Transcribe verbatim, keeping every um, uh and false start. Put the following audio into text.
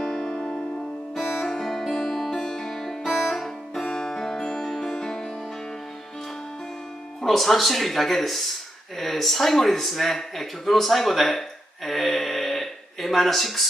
このさん種類だけです。えー、最後にですね、曲の最後で、えー、エーマイナーシックス。